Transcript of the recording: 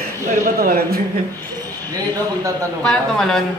Ano ba tumalon? Ganito pagtatanong. Paano tumalon?